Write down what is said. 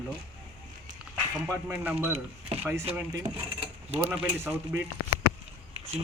Compartment number 517, Bornapalli south beat.